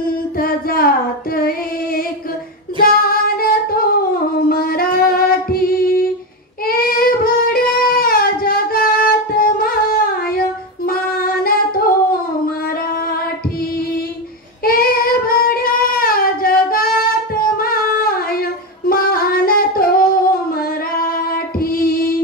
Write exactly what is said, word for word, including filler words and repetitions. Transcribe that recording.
जात एक जाणतो मराठी, एवढ्या जगात माय मानतो मराठी, एवढ्या जगात माय मानतो मराठी.